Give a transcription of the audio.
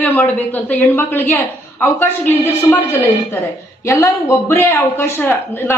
ಮಾಡಬೇಕು ಅಂತ ಹೆಣ್ಮಕ್ಳಿಗೆ ಅವಕಾಶಗಳಿಲ್ದಿರ ಸುಮಾರು ಜನ ಇರ್ತಾರೆ. ಎಲ್ಲರೂ ಒಬ್ಬರೇ ಅವಕಾಶ.